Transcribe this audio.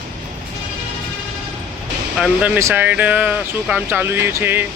અંદરની સાઈડ શું કામ ચાલુ રહ્યું છે.